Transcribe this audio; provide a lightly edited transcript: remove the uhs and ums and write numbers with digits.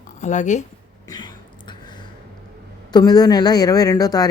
అలాగే 9వ నెల 22వ తారీఖు.